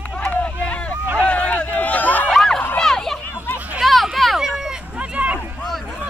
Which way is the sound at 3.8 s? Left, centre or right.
Centre.